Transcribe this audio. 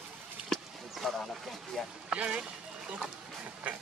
ថតអានោះទៀត។